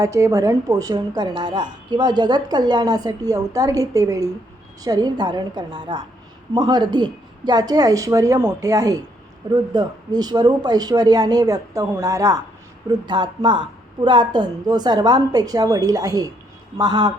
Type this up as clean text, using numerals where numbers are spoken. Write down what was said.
चे भरणपोषण करणारा किंवा जगत कल्याणासाठी अवतार घेतेवेळी शरीर धारण करणारा. महर्धी, ज्याचे ऐश्वर्य मोठे आहे. वृद्ध, विश्वरूप ऐश्वर्याने व्यक्त होणारा. वृद्धात्मा, पुरातन, जो सर्वांपेक्षा वडील आहे. महा.